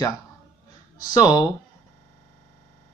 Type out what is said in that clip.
So.